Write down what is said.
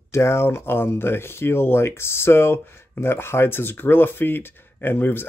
down on the heel like so, and that hides his gorilla feet and moves